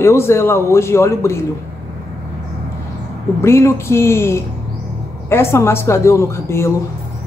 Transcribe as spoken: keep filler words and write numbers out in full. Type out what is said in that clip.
Eu usei ela hoje e olha o brilho. O brilho que essa máscara deu no cabelo.